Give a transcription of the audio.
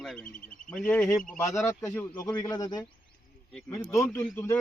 म्हणजे हे बाजारात कशी लोक विकल्या जाते? म्हणजे दोन तुमच्याकडे.